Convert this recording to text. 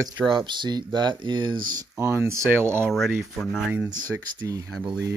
Drop seat, that is on sale already for $960, I believe.